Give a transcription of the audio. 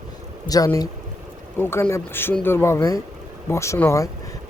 জানি ওখানে আপনার সুন্দরভাবে বসানো হয়।